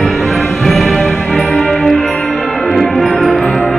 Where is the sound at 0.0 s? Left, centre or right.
Centre.